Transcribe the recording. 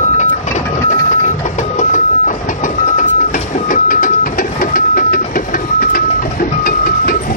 (no speech)